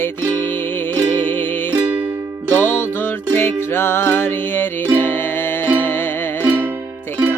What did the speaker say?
Doldur tekrar yerine. Tekrar.